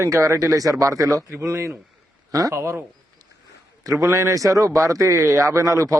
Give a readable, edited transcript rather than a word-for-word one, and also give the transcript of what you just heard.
ఇంకా వెరైటీలు వేశారు భారతీలో? 999 పవరు. 999 వేశారు, భారతి 54.